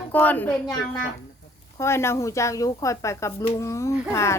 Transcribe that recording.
ก่อน เป็นหยังนะ ค่อยนะหูจักอยู่ ค่อยไปกับลุงค่ะ